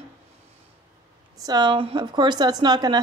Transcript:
So, of course, that's not going to